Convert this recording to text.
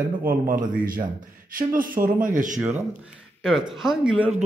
Olmalı diyeceğim. Şimdi soruma geçiyorum. Evet, hangileri